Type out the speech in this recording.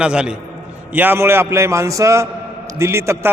झाली. यामुळे आपले माणसं दिल्ली तख्ता.